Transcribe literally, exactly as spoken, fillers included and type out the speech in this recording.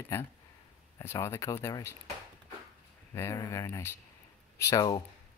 Huh? That's all the code there is. Very, very nice. So.